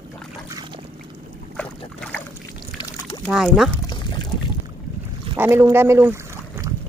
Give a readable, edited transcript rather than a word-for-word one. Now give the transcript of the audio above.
ได้เนาะ ได้ไหมลุง ได้ไหมลุง